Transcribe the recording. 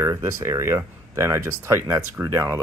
This area, then I just tighten that screw down a little.